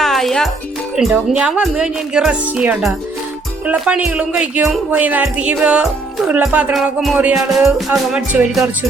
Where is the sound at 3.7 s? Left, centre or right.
Right.